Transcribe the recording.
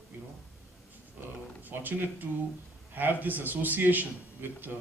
Fortunate to have this association with